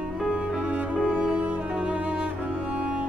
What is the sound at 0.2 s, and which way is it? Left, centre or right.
Cello, right.